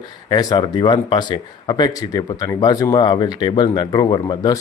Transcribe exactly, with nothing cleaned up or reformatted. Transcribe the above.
S R દિવાન પાસે. અપેક્ષિતે પોતાની બાજુમાં આવેલ ટેબલના ડ્રોવરમાં દસ.